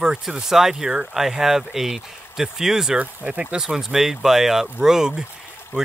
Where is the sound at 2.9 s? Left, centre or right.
Right.